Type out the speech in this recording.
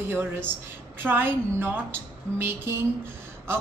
Here is try not making a